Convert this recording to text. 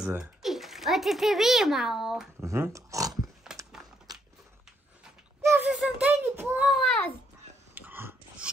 Hoćete vi malo? Mhm. Našao sam tajni prolaz.